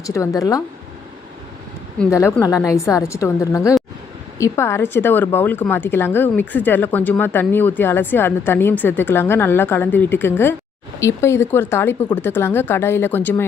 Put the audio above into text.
அரைச்சிட்டு வந்துடலாம். இந்த அளவுக்கு நல்லா நைஸாக அரைச்சிட்டு வந்துடணுங்க. இப்போ அரைச்சதை ஒரு பவுலுக்கு மாற்றிக்கலாங்க. மிக்ஸி ஜாரில் கொஞ்சமாக தண்ணி ஊற்றி அலசி அந்த தண்ணியும் சேர்த்துக்கலாங்க. நல்லா கலந்து விட்டுக்குங்க. இப்போ இதுக்கு ஒரு தாளிப்பு கொடுத்துக்கலாங்க. கடாயில் கொஞ்சமாக